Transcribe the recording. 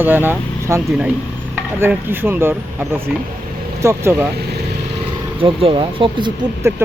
যায় না, শান্তি নাই। আর দেখেন কি সুন্দর হাঁটতাছি, চকচকা ঝকঝকা সব কিছু প্রত্যেকটা।